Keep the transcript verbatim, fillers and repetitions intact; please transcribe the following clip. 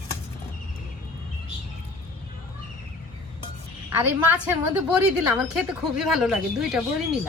আর এই মাছের মধ্যে বড়ি দিলাম, আমার খেতে খুবই ভালো লাগে, দুইটা বড়ি নিলাম।